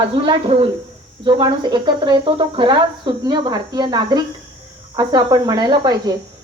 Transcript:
बाजूला ठेवून जो माणूस एकत्र येतो तो खरा सुज्ञ भारतीय नागरिक असं आपण म्हणायला पाहिजे.